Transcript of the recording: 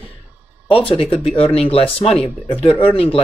Also, they could be earning less money. If they're earning